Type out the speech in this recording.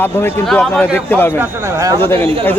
মাধ্যমে কিন্তু আপনারা দেখতে পারবেন। এই যে দেখেন, এই।